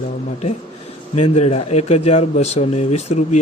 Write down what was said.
માટે મેંદરડા 1220 રૂપિયા.